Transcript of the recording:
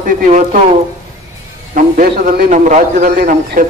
ಪರಿಸ್ಥಿತಿ ಇವತ್ತು ನಮ್ಮ ದೇಶದಲ್ಲಿ, ನಮ್ಮ ರಾಜ್ಯದಲ್ಲಿ, ನಮ್ಮ ಕ್ಷೇತ್ರ.